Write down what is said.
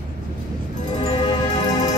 (no speech)